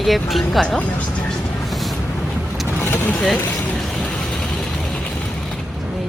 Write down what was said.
이게 P인가요? 아무튼 저는.